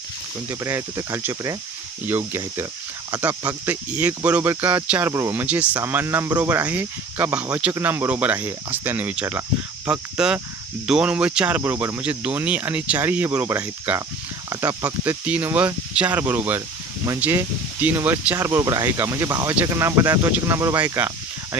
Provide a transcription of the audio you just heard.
कोणते पर्याय आहेत? तर खालचे पर्याय योग्य आहेत. आता फक्त एक बरोबर का चार बरोबर, म्हणजे सामान नाम बरोबर आहे का भाववाचक नाम बरोबर आहे असं त्याने विचारला. फक्त 2 व 4 बरोबर, म्हणजे दोन्ही आणि चारही हे बरोबर आहेत का? आता फक्त 3 व 4 बरोबर, म्हणजे 3 व 4 बरोबर आहे का, म्हणजे भाववाचक नाम पदार्थवाचक नाम बरोबर आहे का? आणि